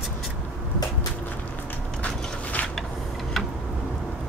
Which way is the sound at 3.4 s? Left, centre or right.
Centre.